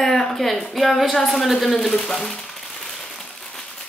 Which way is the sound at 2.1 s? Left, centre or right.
Centre.